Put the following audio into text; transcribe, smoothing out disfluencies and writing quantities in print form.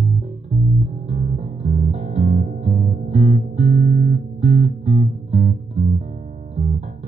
(no speech)